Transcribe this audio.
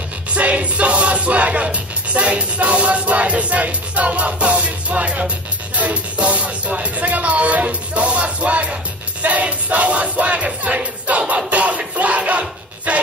Satan stole my swagger. Satan stole my swagger. Satan stole my fucking swagger. Satan stole my swagger. Sing along. Satan stole my swagger. Satan stole my swagger. Satan stole my fucking swagger.